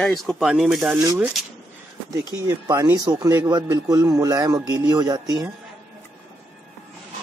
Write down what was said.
इसको पानी में डाले हुए देखिए ये पानी सोखने के बाद बिल्कुल मुलायम और गीली हो जाती हैं।